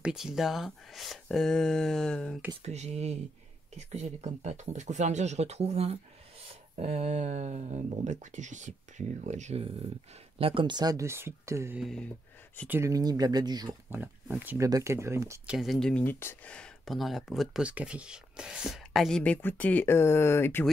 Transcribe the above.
Pétilda. Qu'est-ce que j'avais comme patron? Parce qu'au fur et à mesure, je retrouve. Hein. Bon, bah écoutez, je sais plus. Ouais, là, comme ça, de suite, c'était le mini blabla du jour. Voilà, un petit blabla qui a duré une petite quinzaine de minutes pendant votre pause café. Allez, bah écoutez, et puis oui.